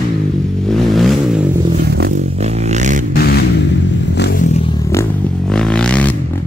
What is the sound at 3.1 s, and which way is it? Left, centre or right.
Vehicle, left.